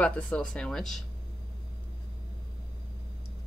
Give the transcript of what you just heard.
About this little sandwich.